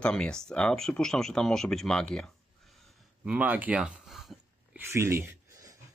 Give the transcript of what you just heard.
Tam jest. A przypuszczam, że tam może być magia. Magia chwili.